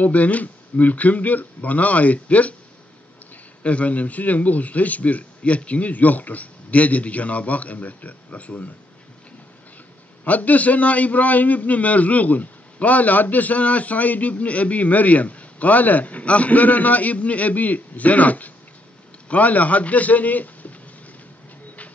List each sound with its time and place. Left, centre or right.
0.0 s a man's voice: left
3.6 s a man's voice: left
10.2 s a man's voice: left